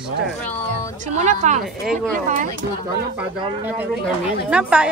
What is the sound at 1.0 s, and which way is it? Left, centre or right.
A woman's voice, centre.